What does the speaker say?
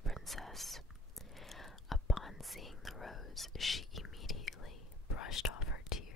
Princess. Upon seeing the rose, she immediately brushed off her tears.